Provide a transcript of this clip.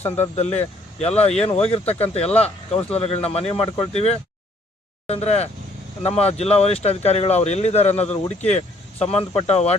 ಸಂದರ್ಭದಲ್ಲಿ ಎಲ್ಲ ಏನು ಹೋಗಿರ್ತಕ್ಕಂಥ ಎಲ್ಲ ಕೌನ್ಸಿಲರ್ಗಳನ್ನ ಮನವಿ ಮಾಡ್ಕೊಳ್ತೀವಿ. ಅಂದರೆ ನಮ್ಮ ಜಿಲ್ಲಾ ವರಿಷ್ಠಾಧಿಕಾರಿಗಳು ಅವ್ರು ಎಲ್ಲಿದ್ದಾರೆ ಅನ್ನೋದನ್ನು ಹುಡುಕಿ ಸಂಬಂಧಪಟ್ಟ ವಾರ್ಡ್.